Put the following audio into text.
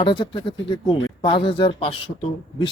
8,000 টাকা থেকে কমে 5,520।